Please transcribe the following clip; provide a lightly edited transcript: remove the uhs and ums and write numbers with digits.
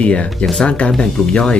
ดียยังสร้างการแบ่งกลุ่มย่อย